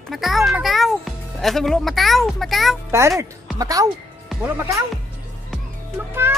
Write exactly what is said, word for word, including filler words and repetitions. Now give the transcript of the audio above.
मकाऊ मकाऊ ऐसे बोलो, Macau Macau, parrot Macau बोलो, मकाऊ। मकाऊ।